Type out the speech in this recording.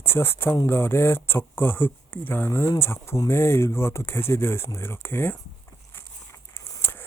스탕달의 적과 흑이라는 작품의 일부가 또 게재되어 있습니다. 이렇게.